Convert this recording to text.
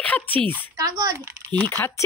খাচ্ছিস? কাগজ। কি খাচ্ছিস?